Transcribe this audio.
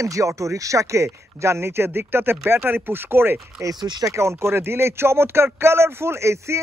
CNG auto রিক্সাকে, যার নিচের দিকটাতে ব্যাটারি পুশ করে এই সুইচটাকে অন করে দিলেই চমৎকার কালারফুল এই।